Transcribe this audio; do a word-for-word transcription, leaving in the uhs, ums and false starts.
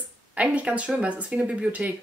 Eigentlich ganz schön, weil es ist wie eine Bibliothek.